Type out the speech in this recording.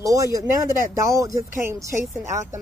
Lawyer, now that that dog just came chasing after